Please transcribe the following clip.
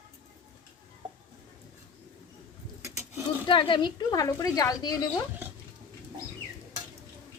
দুধটা আগে আমি একটু ভালো করে জাল দিয়ে নেব।